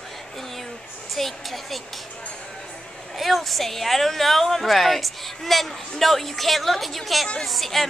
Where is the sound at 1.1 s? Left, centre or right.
Centre.